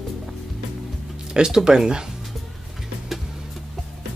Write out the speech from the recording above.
Estupenda.